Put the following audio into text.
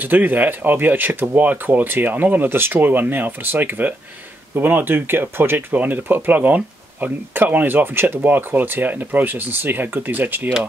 To do that, I'll be able to check the wire quality out. I'm not going to destroy one now for the sake of it, but when I do get a project where I need to put a plug on, I can cut one of these off and check the wire quality out in the process and see how good these actually are.